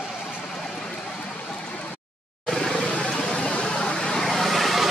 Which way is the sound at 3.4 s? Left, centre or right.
Left.